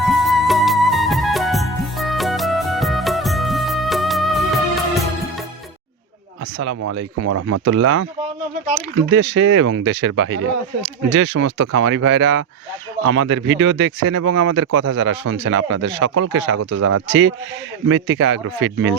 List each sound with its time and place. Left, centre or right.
0.0 s music: centre
7.3 s speech: right
7.6 s speech: right
9.1 s speech: right
16.7 s speech: right
17.1 s speech: right